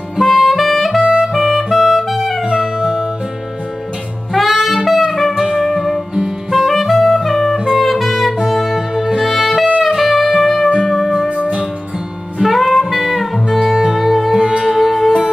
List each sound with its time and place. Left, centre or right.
0.2 s music: centre
2.5 s music: centre
4.3 s saxophone: centre
5.0 s music: centre
11.2 s music: right
12.4 s music: centre
13.7 s music: centre